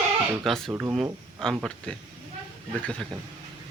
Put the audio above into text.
তো গাছে উঠুমু আম পাড়তে, দেখতে থাকেন।